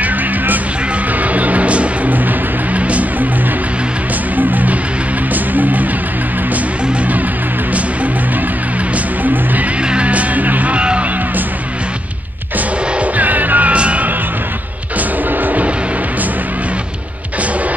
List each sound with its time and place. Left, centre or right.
0.0 s music: right
4.4 s music: right
9.8 s music: right
12.5 s music: right
15.0 s music: right